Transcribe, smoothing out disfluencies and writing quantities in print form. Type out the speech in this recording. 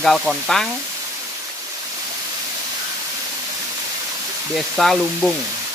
Tegal Kontang, Desa Lumbung.